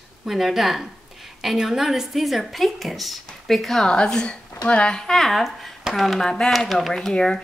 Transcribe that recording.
when they're done. And you'll notice these are pinkish because what I have from my bag over here.